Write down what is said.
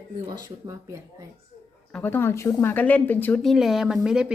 ลืมเอาชุดมาเปลี่ยนให้ เอาก็ต้องเอาชุดมาก็เล่นเป็นชุดนี่แหละมันไม่ได้